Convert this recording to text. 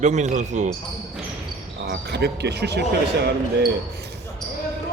병민 선수. 아, 가볍게 슛 실패를 시작하는데.